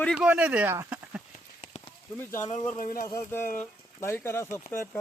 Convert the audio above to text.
पोरी कोण आहे त्या? तुम्ही चॅनलवर नवीन असाल तर लाईक करा, सबस्क्राईब करा.